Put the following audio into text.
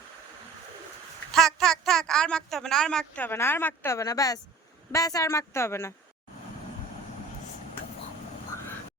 থাক থাক থাক, আর মাখতে হবে না, আর মাখতে হবে না, আর মাখতে হবে না, ব্যাস ব্যাস, আর মাখতে হবে না।